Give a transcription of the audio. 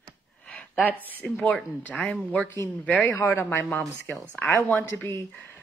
That's important. I'm working very hard on my mom skills. I want to be